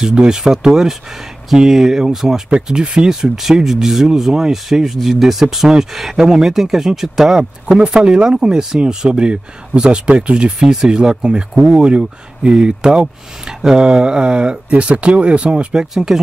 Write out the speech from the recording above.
Dois fatores que são um aspecto difícil, cheio de desilusões, cheio de decepções. É o momento em que a gente está, como eu falei lá no comecinho sobre os aspectos difíceis lá com Mercúrio e tal, esse aqui são aspectos em que a